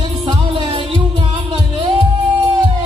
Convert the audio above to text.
สาวแหล่งิ้วงามหน่อยเร็ว